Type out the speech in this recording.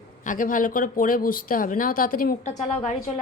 আগে ভালো করে পড়ে বুঝতে হবে। না, তাড়াতাড়ি মুখটা চালাও, গাড়ি চলে।